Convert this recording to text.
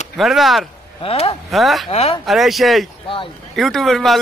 Manager, হ্যাঁ, আরে সেই ইউটিউবের মালিক।